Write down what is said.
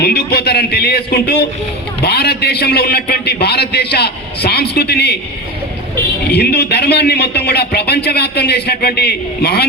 ముందుకు పోతారని తెలియజేసుకుంటూ, భారతదేశంలో ఉన్నటువంటి భారతదేశ సంస్కృతిని, హిందూ ధర్మాన్ని మొత్తం కూడా ప్రపంచవ్యాప్తం చేసినటువంటి.